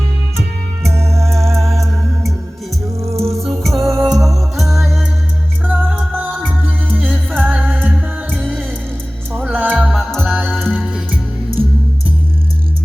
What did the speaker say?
บ้านที่อยู่สุโขทัยเพราะบ้านพี่ไฟไหม้ ขอลามาไกลทิ้งถิ่น